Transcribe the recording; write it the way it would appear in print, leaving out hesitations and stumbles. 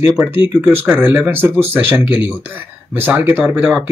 पड़ती है क्योंकि उसका रेलेवेंस सिर्फ उस सेशन के लिए होता है। मिसाल के तौर पे जब आप